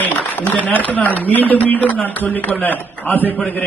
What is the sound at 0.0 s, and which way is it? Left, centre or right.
A man's voice, left.